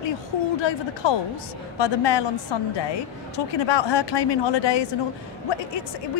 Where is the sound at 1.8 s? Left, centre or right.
Left.